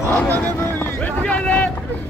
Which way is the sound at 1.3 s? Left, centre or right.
Left.